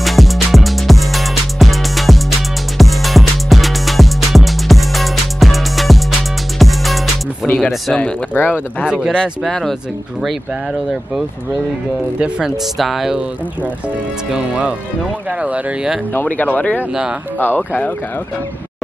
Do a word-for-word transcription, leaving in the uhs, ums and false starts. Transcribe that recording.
What do you gotta say? Bro, the battle It's a good ass battle. It's a great battle. They're both really good. Different styles. Interesting. It's going well. No one got a letter yet. Nobody got a letter yet? Nah. Oh, okay, okay, okay.